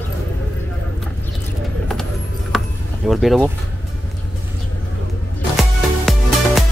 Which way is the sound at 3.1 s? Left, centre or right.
Centre.